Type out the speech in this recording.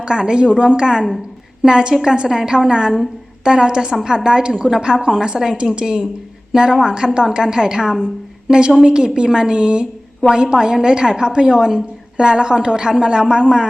อกาสได้อยู่ร่วมกันในอาชีพการแสดงเท่านั้น แต่เราจะสัมผัสได้ถึงคุณภาพของนักแสดงจริง ๆ ในระหว่างขั้นตอนการถ่ายทำในช่วงไม่กี่ปีมานี้หวังอี้ป๋อยังได้ถ่ายภาพยนตร์ และละครโทรทัศน์มาแล้วมากมาย